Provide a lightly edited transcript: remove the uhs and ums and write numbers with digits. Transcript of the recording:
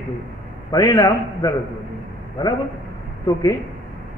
પરિણામ દરજ્જો, બરાબર? તો કે.